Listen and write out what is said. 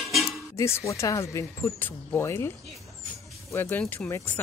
This water has been put to boil. We're going to make some.